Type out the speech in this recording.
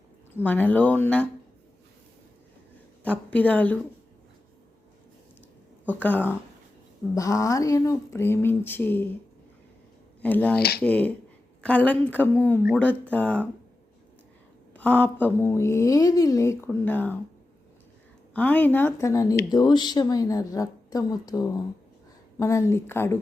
మనలో ఉన్న తప్పిదాలు, ఒక భార్యను ప్రేమించి ఎలా అయితే కళంకము, ముడత, పాపము ఏది లేకుండా ఆయన తన నిర్దోషమైన రక్తముతో మనల్ని.